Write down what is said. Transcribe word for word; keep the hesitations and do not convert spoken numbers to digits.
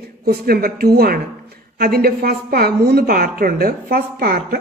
Question number two ആണ്. അതിന്റെ first പാ മൂന്ന് പാർട്ടുണ്ട്. First part.